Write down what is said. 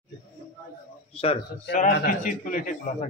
Sir आज किस चीज़ को लेकर खुलासा?